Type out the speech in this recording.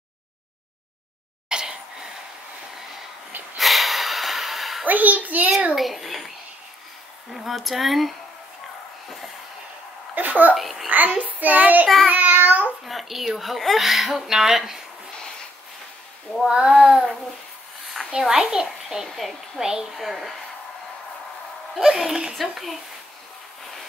What he do? Okay, baby. You all done? I'm sick now. Not you. I hope not. Whoa. I like it, Trader Trader. Okay, it's okay.